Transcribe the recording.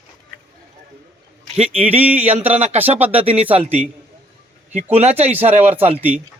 ही ED यंत्रणा कशा पद्धतीने चालती, ही कुणाच्या इशाऱ्यावर चालती?